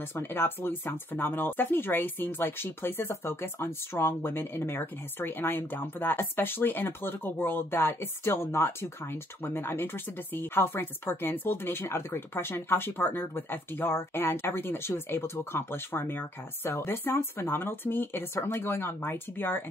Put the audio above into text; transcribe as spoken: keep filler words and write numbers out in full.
This one. It absolutely sounds phenomenal. Stephanie Dray seems like she places a focus on strong women in American history, and I am down for that, especially in a political world that is still not too kind to women. I'm interested to see how Frances Perkins pulled the nation out of the Great Depression, how she partnered with F D R, and everything that she was able to accomplish for America. So this sounds phenomenal to me. It is certainly going on my T B R, and